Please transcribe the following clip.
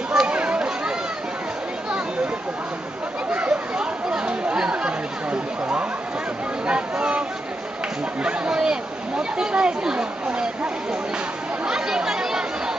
これ持って帰るの、これ食べてもいい。